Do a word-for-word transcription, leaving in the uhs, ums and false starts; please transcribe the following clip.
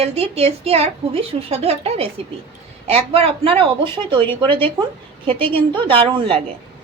Healthy, tasty আর খুবই সুস্বাদু একটা রেসিপি। একবার আপনারা অবশ্যই তৈরি করে দেখুন, খেতে কিন্তু দারুণ লাগে।